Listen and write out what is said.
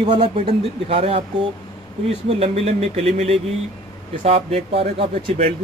वाला पैटर्न दिखा रहे हैं आपको, तो इसमें लंबी लंबी कली मिलेगी, जैसा आप देख पा रहे हैं काफ़ी अच्छी बेल्ट।